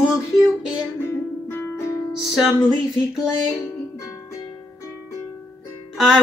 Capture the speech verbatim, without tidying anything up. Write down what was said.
You in some leafy glade. I